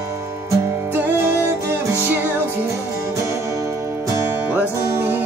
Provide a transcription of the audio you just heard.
Think it was you, yeah, yeah. Wasn't me.